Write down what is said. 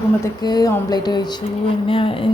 ക്കുമ്പോഴത്തേക്ക് omelette കഴിച്ചു. പിന്നെ.